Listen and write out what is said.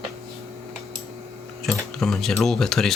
그죠? 그러면 이제 low battery.